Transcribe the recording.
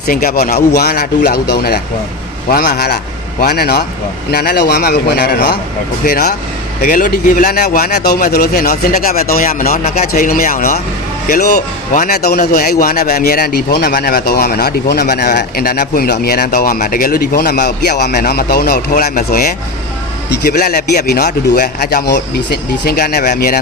စင်ကတ်ပေါ့နော်အခု1လား2လားအခုသုံးနေတယ်။ 1 1မှာဟာလား1နဲ့နော်အင်တာနက်လည်း1မှာပဲဖွင့်ထားတယ်နော်။ Okay နော်တကယ်လို့ဒီ K Plus နဲ့1နဲ့သုံးမယ်ဆိုလို့ရှိရင်နော်စင်တကတ်ပဲသုံးရမယ်နော်နှစ်ကတ်ချိန်လို့မရအောင်နော်တကယ်လို့1နဲ့သုံးတယ်ဆိုရင်အဲ့1နဲ့ပဲအမြဲတမ်းဒီဖုန်းနံပါတ်နဲ့ပဲသုံးရမယ်နော်ဒီဖုန်းနံပါတ်နဲ့ပဲအင်တာနက်ဖွင့်ပြီးတော့အမြဲတမ်းသုံးရမယ်တကယ်လို့ဒီဖုန်းနံပါတ်ကိုပြတ်သွားမယ်နော်မသုံးတော့ထုတ်လိုက်မယ်ဆိုရင်ဒီ K Plus လည်းပြတ်ပြီနော်အတူတူပဲအဲကြောင့်မို့ဒီစင်ကတ်နဲ့ပဲအမြဲတမ်း။